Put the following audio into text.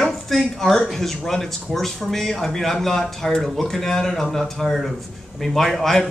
Don't think art has run its course for me. I mean, I'm not tired of looking at it. I'm not tired of, I mean, I